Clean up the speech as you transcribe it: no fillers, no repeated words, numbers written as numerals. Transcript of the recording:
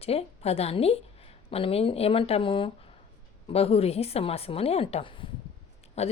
పదాన్ని మనం ఏమంటాము? బహువ్రీహి సమాసం అని అంటాం. అది.